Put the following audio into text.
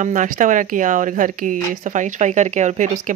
हम नाश्ता वगैरह किया और घर की सफाई शफाई करके और फिर उसके।